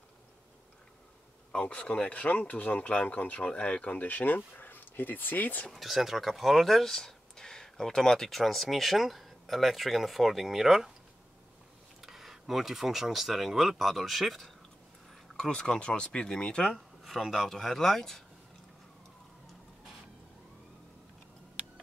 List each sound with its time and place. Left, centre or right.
1.5 s speech: left
5.7 s speech: centre
12.0 s speech: centre
15.3 s speech: centre
16.7 s speech: centre